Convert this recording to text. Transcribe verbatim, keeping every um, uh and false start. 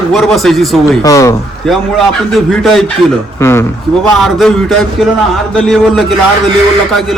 वर बसायची सवय, हो त्यामुळे आपण ते व्ही टाईप केलं हम्म. की बाबा अर्ध व्ही टाईप केलं ना, अर्ध लेवलला केलं. अर्ध लेवलला काय केलं?